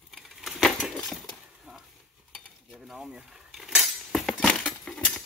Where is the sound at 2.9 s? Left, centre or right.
Centre.